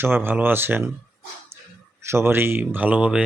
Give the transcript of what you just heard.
সবাই ভালো আছেন, সবারই ভালোভাবে।